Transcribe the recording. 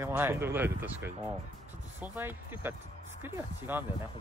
でもない。とんでもないね、確かに。うん。ちょっと素材っていうか、作りが違うんだよね。